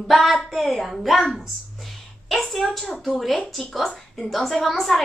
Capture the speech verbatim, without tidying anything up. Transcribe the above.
Combate de Angamos. Este ocho de octubre, chicos, entonces vamos a